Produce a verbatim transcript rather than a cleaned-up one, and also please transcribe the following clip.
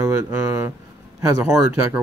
that uh, has a heart attack or